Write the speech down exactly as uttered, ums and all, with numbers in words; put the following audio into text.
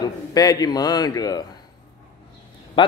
Pé de manga.